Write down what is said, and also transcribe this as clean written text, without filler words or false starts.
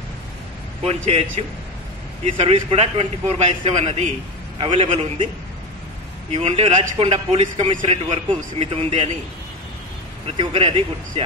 Phone చేయొచ్చు. ఈ service కూడా 24/7 అది అవైలబుల్ ఉంది. ఈ only Rachakonda police commissionerate వరకు సీమితం ఉంది అని ప్రతి ఒక్కరు అది గుర్తు చేయాలి.